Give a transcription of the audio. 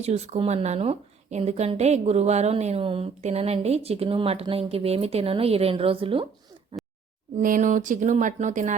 చూసుకోమన్నాను. ఎందుకంటే గురువారం నేను తిననండి చికెను మటన్, ఇంక ఇవేమీ తినను ఈ 2 రోజులు. నేను చికెను మటను తినాలి.